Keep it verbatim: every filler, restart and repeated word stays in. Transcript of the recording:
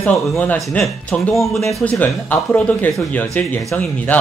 응원하시는 정동원 군의 소식은 앞으로도 계속 이어질 예정입니다.